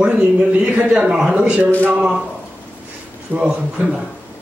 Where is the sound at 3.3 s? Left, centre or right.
Centre.